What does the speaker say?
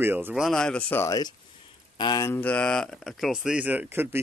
Wheels, one either side, and of course these could be